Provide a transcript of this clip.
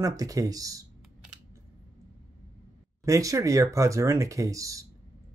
Open up the case. Make sure the AirPods are in the case.